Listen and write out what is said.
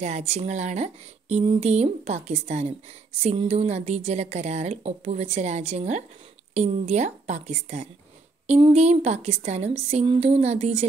രാജ്യങ്ങളാണ് ഇന്ത്യയും പാകിസ്ഥാനും. സിന്ധു നദീജല കരാറിൽ ഒപ്പുവെച്ച രാജ്യങ്ങൾ ഇന്ത്യ, പാകിസ്ഥാൻ. ഇന്ത്യയും പാകിസ്ഥാനും സിന്ധു നദീജല